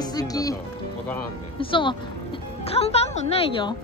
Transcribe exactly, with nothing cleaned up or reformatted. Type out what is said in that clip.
好き。わからんね。そう、看板もないよ。